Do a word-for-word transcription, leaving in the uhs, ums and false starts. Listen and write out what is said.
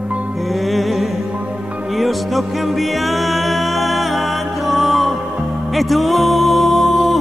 Che io sto cambiando e tu.